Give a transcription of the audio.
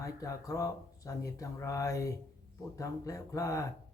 ายจากเคราะห์ เสนียดจัญไร พุทธังแคล้วคลาด